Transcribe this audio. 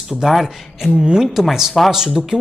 Estudar é muito mais fácil do que um